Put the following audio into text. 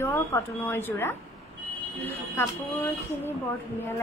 পিয়ৰ কটনৰ যোৰা। কাপোৰখিনি বৰ ধুনীয়া।